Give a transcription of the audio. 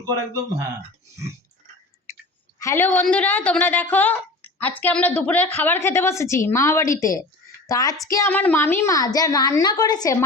কর একদম, হ্যাঁ। হ্যালো বন্ধুরা, তোমরা দেখো আজকে আমরা দুপুরের খাবার খেতে বসেছি মামা বাড়িতে। তো আজকে আমার মামিমা যা রান্না করেছে।